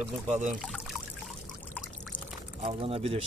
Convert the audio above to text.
Bu balığın avlanabilir.